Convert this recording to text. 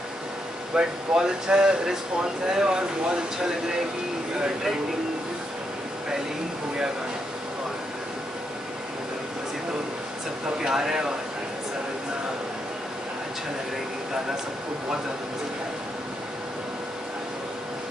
But बहुत अच्छा response है और बहुत अच्छा लग रहा है कि ट्रेंडिंग पहले ही हो गया गाना और मतलब बस ये तो सबका प्यार है और सब इतना अच्छा लग रहा है कि गाना सबको बहुत ज़्यादा पसंद आया।